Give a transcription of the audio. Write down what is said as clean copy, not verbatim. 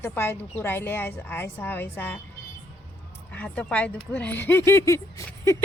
पाय दुखू राहिले, ऐसा वैसा, हात पाय दुखू राहिले.